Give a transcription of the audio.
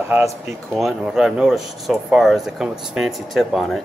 Hospeed coolant, and what I've noticed so far is they come with this fancy tip on it.